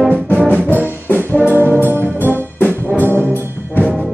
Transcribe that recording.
(no speech)